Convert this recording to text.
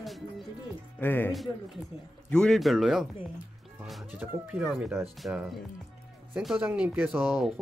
분들이 네. 요일별로 계세요. 요일별로요? 네. 아, 진짜 꼭 필요합니다, 진짜. 네. 센터장님께서.